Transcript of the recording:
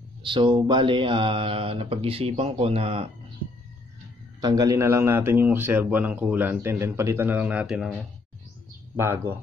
So bale, napag-isipan ko na tanggalin na lang natin yung reservoir ng coolant and then palitan na lang natin ng bago.